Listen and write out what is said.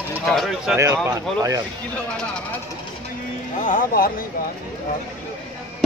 चारों एक साथ फायर पान फायर। हाँ, बाहर नहीं, बाहर नहीं।